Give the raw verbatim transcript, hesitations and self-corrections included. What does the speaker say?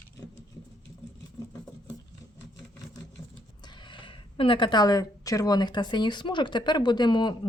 Ми накатали червоних та синіх смужок, тепер будемо